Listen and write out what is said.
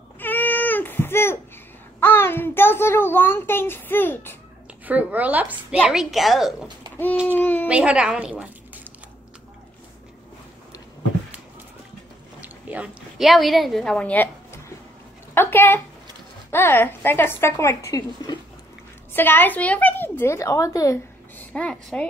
Fruit. Those little long things, fruit. Fruit roll-ups? There we go. Wait, hold on. I want to eat one. Yum. Yeah, we didn't do that one yet. Okay. That got stuck on my tooth. So guys, we already did all the snacks, right?